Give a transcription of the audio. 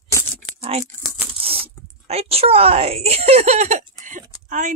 I try. I